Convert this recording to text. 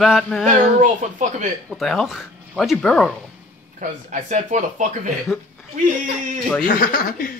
Batman. Barrel roll for the fuck of it. What the hell? Why'd you barrel roll? Because I said for the fuck of it. Whee! Well, you...